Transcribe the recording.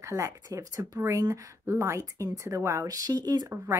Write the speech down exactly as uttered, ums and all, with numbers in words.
Collective to bring light into the world. She is